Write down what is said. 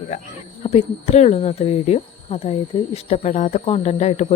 അപ്പോൾ ഇത്രയേ ഉള്ളൂ ഇന്നത്തെ വീഡിയോ. അതായത് ഇഷ്ടപ്പെടാത്ത കോണ്ടന്റായിട്ട്.